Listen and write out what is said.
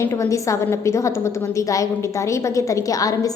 8 ಮಂದಿ ಸಾವನ್ನಪ್ಪಿದ್ದು, 19 ಮಂದಿ ಗಾಯಗೊಂಡಿದ್ದಾರೆ. ಈ ಬಗ್ಗೆ ತನಿಖೆ ಆರಂಭಿಸಲಾಗಿದೆ.